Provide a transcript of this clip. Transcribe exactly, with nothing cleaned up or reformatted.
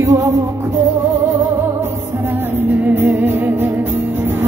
지워놓고 살았네.